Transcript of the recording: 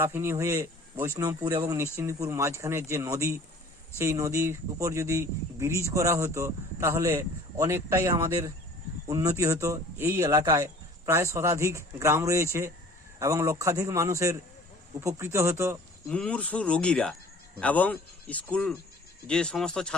রাফিনী হয়ে বৈষ্ণবপুর এবং নিশ্চিন্দপুর মাঝখানের যে নদী, সেই নদীর উপর যদি ব্রিজ করা হতো তাহলে অনেকটাই আমাদের উন্নতি হতো। এই এলাকায় প্রায় শতাধিক গ্রাম রয়েছে এবং লক্ষাধিক মানুষের উপকৃত হতো। মুমূর্ষু রোগীরা এবং স্কুল যে সমস্ত।